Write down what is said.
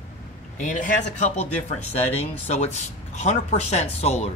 And it has a couple different settings, so it's 100% solar.